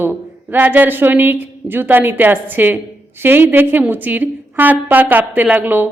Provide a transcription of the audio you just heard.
রাজার সৈনিক জুতা নিতে আসছে। সেই দেখে মুচির হাত পা কাঁপতে লাগলো।